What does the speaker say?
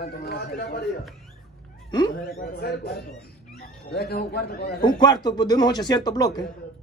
Un cuarto, pues, de unos 800 bloques.